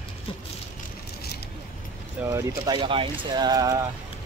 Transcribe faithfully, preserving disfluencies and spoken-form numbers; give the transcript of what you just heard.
So dito tayo kakain sa.